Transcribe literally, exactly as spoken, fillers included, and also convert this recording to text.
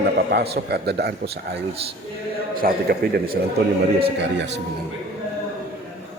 Napapasok at dadaan po sa aisles sa ating kapilya ni San Antonio Maria Zacarias. Milan.